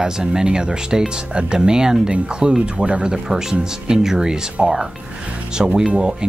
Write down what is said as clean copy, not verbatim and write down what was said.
As in many other states, a demand includes whatever the person's injuries are. So we will